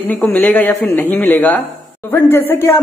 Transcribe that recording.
देखने को मिलेगा या फिर नहीं मिलेगा। तो फ्रेंड जैसा कि आप